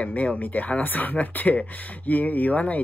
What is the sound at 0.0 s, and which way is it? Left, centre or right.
A woman's voice, left.